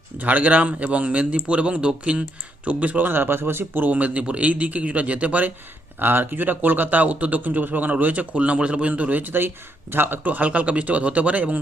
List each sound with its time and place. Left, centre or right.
0.2 s speech: right
3.1 s speech: right
3.8 s speech: right
6.0 s speech: right
10.2 s speech: right